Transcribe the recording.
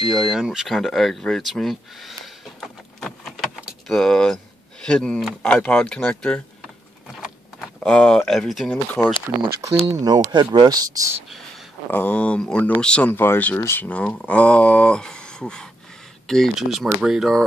DIN, which kind of aggravates me. The hidden iPod connector. Everything in the car is pretty much clean. No headrests, or no sun visors, you know. Gauges, my radar.